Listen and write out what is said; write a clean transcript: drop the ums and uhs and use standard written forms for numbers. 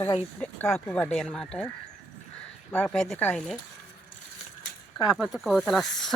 ఇప్పుడే కాపు పడ్డాయి అన్నమాట. బాగా పెద్ద కాయలే, కాకపోతే కోతలు అస్సలు.